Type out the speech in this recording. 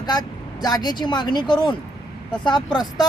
जागेची मागणी करून तसा प्रस्ताव.